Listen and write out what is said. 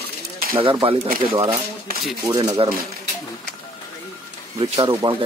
नगर पालिका के द्वारा पूरे नगर में वृक्षारोपण का।